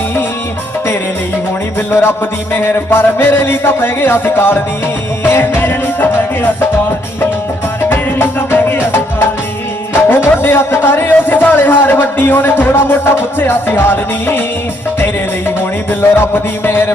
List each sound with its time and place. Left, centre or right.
1.9 s speech: left
5.2 s music: left
7.9 s music: left
10.1 s speech: left
16.0 s speech: left